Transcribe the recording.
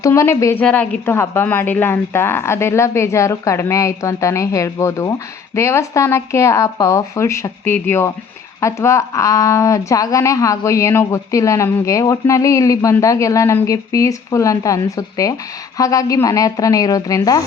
ತುಂಬಾ ಬೇಜಾರಾಗಿತ್ತು ಹಬ್ಬ ಮಾಡಿಲ್ಲ ಅಂತ. ಅದೆಲ್ಲ ಬೇಜಾರು ಕಡಿಮೆ ಆಯಿತು ಅಂತಲೇ ಹೇಳ್ಬೋದು. ದೇವಸ್ಥಾನಕ್ಕೆ ಆ ಪವರ್ಫುಲ್ ಶಕ್ತಿ ಇದೆಯೋ ಅಥವಾ ಆ ಜಾಗನೇ ಹಾಗೋ ಏನೋ ಗೊತ್ತಿಲ್ಲ ನಮಗೆ. ಒಟ್ಟಿನಲ್ಲಿ ಇಲ್ಲಿ ಬಂದಾಗೆಲ್ಲ ನಮಗೆ ಪೀಸ್ಫುಲ್ ಅಂತ ಅನಿಸುತ್ತೆ. ಹಾಗಾಗಿ ಮನೆ ಹತ್ರನೇ ಇರೋದ್ರಿಂದ.